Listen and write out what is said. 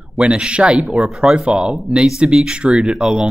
When a shape or a profile needs to be extruded along